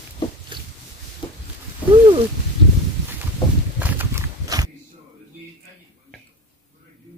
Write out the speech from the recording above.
Ooh.